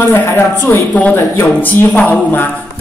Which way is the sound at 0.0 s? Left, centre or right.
Left.